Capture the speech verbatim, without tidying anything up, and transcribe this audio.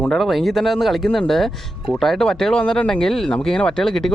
ചൂണ്ടയുടെ റേഞ്ചിൽ തന്നെ നിന്ന് കളിക്കുന്നുണ്ട്. കൂട്ടായിട്ട് വറ്റകൾ വന്നിട്ടുണ്ടെങ്കിൽ നമുക്കിങ്ങനെ വറ്റകൾ കിട്ടി.